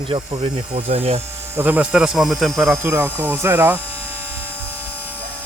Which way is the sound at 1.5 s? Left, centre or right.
Centre.